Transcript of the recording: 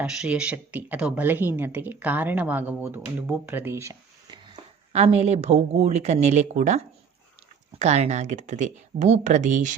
ರಾಷ್ಟ್ರೀಯ ಶಕ್ತಿ ಅಥವಾ ಬಲಹೀನತೆಗೆ ಕಾರಣವಾಗಬಹುದು ಒಂದು ಭೂಪ್ರದೇಶ. ಆಮೇಲೆ ಭೌಗೋಳಿಕ ನೆಲೆ ಕೂಡ ಕಾರಣ ಆಗಿರ್ತದೆ. ಭೂಪ್ರದೇಶ.